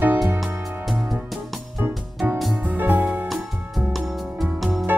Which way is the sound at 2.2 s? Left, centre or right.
Right.